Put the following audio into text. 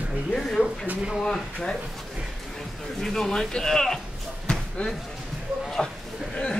I hear you, and you don't want it, right? You don't like it?